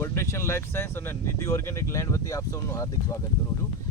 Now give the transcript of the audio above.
વર્ડેશન life science અને નિધિ organic land વતી આપ સૌનું હાર્દિક સ્વાગત કરું છું.